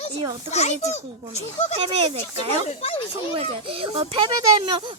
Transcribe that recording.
이게 어떻게 될지 궁금해요. 패배될까요? 성공할까요? 패배되면.